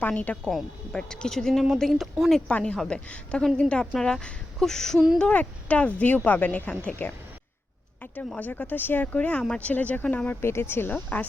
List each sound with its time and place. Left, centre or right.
0.0 s speech: left
0.9 s speech: centre
2.5 s a woman's voice: left
2.7 s a woman's voice: centre
5.3 s speech: left
8.4 s speech: left
9.1 s a woman's voice: left
10.4 s speech: left
10.9 s speech: left